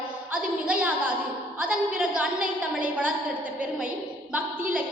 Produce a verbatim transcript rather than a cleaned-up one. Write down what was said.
அது மிகையாகாது. அதன் பிறகு அன்னை தமிழை வளர்த்தெடுத்த பெருமை பக்தி இலக்கிய.